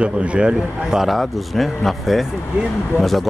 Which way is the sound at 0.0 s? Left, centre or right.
Centre.